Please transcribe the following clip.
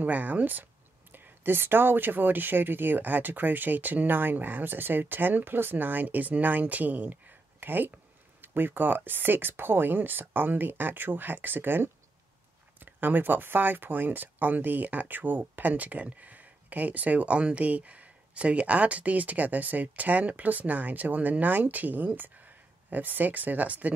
Rounds. The star, which I've already showed with you how to crochet to 9 rounds, so 10 plus 9 is 19. Okay, we've got 6 points on the actual hexagon, and we've got 5 points on the actual pentagon. Okay, so you add these together, so 10 plus 9, so on the 19th of 6, so that's the